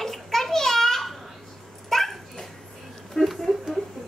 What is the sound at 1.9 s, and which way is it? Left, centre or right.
Dog, centre.